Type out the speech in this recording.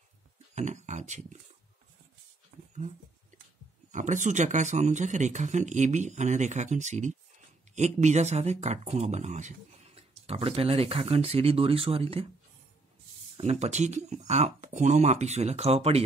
અને આ છેદ. આપણે શું ચકાસવાનું છે કે રેખાખંડ એબી અને રેખાખંડ સીડી એકબીજા સાથે કાટખૂણો બનાવે છે. તો આપણે પહેલાં રેખાખંડ સીડી દોરીશું આ રીતે અને પછી આ ખૂણો માપીશું એટલે ખબર પડી.